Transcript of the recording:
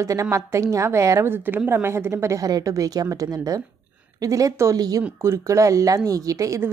അതുപോലെ തന്നെ മത്തങ്ങ വേറെ വിധത്തിലും പ്രമേഹത്തിനും പരിഹാരമായിട്ട് ഉപയോഗിക്കാൻ പറ്റുന്നുണ്ട്. ഇതിലെ തൊലിയും കുരുക്കളും എല്ലാം നീക്കിയിട്ട് ഇത്